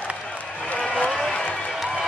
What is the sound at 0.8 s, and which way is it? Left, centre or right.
Vehicle, centre.